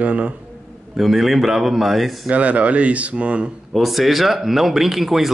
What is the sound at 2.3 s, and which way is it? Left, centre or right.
Speech, right.